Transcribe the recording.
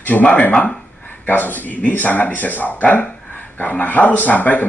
Cuma memang kasus ini sangat disesalkan karena harus sampai ke